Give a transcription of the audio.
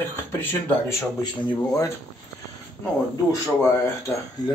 Причиндаль еще обычно не бывает. Ну, душевая это для